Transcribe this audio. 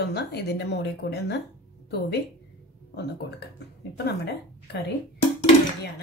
ഒന്ന് ഇതിന്റെ മുകളിൽ കൂടെ ഒന്ന് തൂവി ഒന്ന് കൊടുക്കാം. ഇപ്പം നമ്മുടെ കറി റെഡിയാണ്.